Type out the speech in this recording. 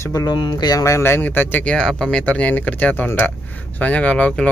Sebelum ke yang lain-lain kita cek ya apa meternya ini kerja atau enggak. Soalnya kalau